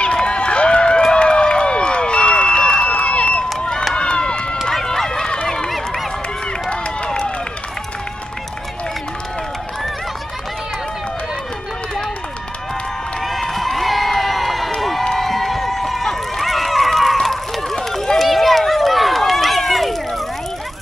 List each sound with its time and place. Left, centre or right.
0.0 s run: left
1.1 s crowd: left
2.5 s a sound: left
3.9 s run: left
4.9 s run: centre
7.1 s run: left
13.2 s crowd: centre
15.1 s a sound: centre
18.1 s run: centre